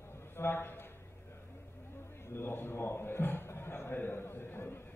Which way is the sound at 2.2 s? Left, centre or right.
Left.